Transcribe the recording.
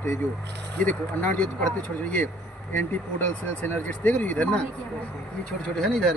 जो ये देखो अंडाणु जो पढ़ते छोटे छोटे, ये antipodal sales energies देख रही हो इधर ना, ये छोटे छोटे है ना इधर।